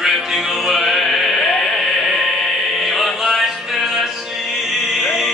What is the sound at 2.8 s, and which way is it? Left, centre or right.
Music, centre.